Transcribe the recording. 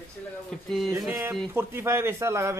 50, 60। 45 ऐसा लगा।